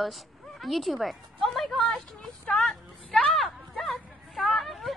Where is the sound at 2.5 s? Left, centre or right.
Centre.